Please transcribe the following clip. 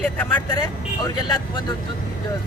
ಅಂತ ಮಾಡ್ತಾರೆ. ಅವ್ರಿಗೆಲ್ಲ ಒಂದು.